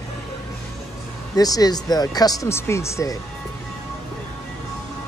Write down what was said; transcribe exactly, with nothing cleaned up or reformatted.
This is the custom speed steak.